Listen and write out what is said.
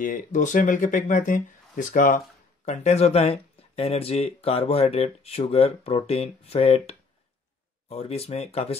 ये 200 ml के pack में आते हैं, जिसका कंटेंट्स होता है energy, carbohydrate, sugar, protein, fat और भी इसमें काफ़ी।